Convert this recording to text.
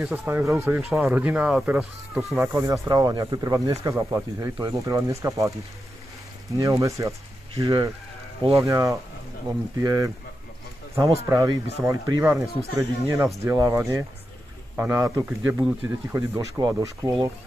Sa stane zrazu 7-členná rodina a teraz to sú náklady na stravovanie a to treba dneska zaplatiť, hej, to jedlo treba dneska platiť, nie o mesiac. Čiže podľa mňa tie samosprávy by sa mali primárne sústrediť nie na vzdelávanie a na to, kde budú tie deti chodiť do škôl a do škôlok.